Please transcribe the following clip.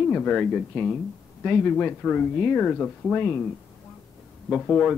A very good king. David went through years of fleeing before.